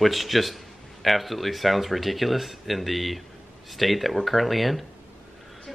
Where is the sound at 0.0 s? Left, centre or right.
Centre.